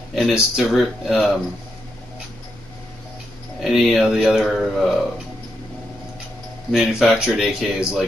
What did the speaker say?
And it's different. Any of the other manufactured AKs like